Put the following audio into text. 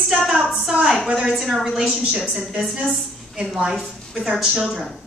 Step outside, whether it's in our relationships, in business, in life, with our children.